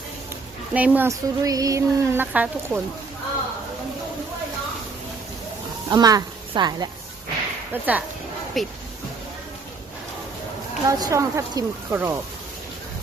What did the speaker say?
ในเมืองสุรินทร์นะคะทุกคน เอามาสายแล้ว ก็จะปิด เราช่องทับทิมกรอบ